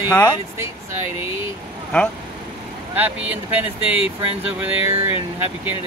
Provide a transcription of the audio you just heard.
Huh? United States side, eh? Huh? Happy Independence Day, friends over there, and happy Canada.